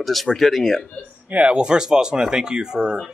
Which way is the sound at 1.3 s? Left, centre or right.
Right.